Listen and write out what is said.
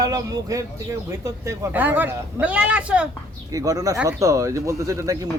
হলো মুখের থেকে ভেতর থেকে কথা হ্যাঁ, কয় না। বেলাল আসো। কি ঘটনা সত্য? এই যে বলতেছে এটা নাকি।